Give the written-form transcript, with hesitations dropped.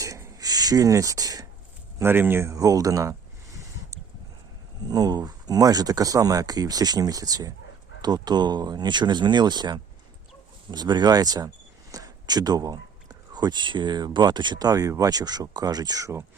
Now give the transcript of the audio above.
Щільність на рівні Голдена. Ну, майже така сама, як і в січні місяці. Тобто нічого не змінилося, зберігається чудово. Хоч багато читав і бачив, що кажуть, що